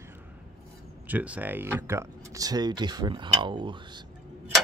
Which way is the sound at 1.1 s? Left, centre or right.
Centre.